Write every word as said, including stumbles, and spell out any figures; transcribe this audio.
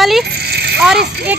वाली। और इस एक।